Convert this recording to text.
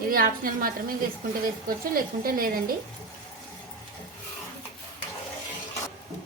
ఇది ఆప్షనల్ మాత్రమే, వేసుకుంటే వేసుకోవచ్చు, లేకుంటే లేదండి.